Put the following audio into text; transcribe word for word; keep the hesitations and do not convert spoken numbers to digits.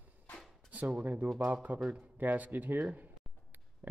So we're gonna do a valve covered gasket here.